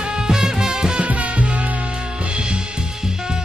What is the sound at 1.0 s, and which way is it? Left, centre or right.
Music, right.